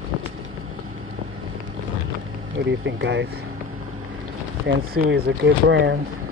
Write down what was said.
What do you think, guys? Sansui is a good brand.